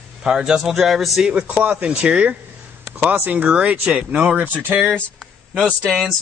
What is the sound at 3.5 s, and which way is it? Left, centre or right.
Speech, right.